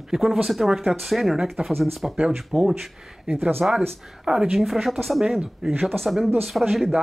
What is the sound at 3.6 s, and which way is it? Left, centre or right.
Speech, centre.